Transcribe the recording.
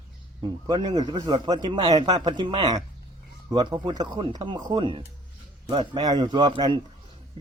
คนหนึ่งก็สิไปสวดพระติมาให้พระปฏิมา สวดพระพุทธคุณธรรมคุณ สวดแมวอยู่สวดนั้น